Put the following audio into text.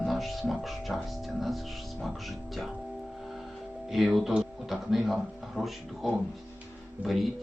Наш смак щастя, наш смак життя. І ота книга «Гроші, духовність». Беріть.